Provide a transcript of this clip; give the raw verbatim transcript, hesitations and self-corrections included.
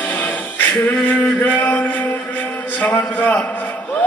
그건 사랑합니다.